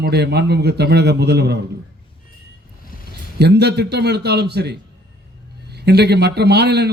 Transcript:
நம்முடைய மாண்புமிகு தமிழக முதல்வர் அவர்கள். எந்த திட்டம் எடுத்தாலும் சரி, இன்றைக்கு மற்ற மாநிலங்கள்.